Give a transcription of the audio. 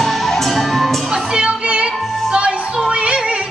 我小日该水。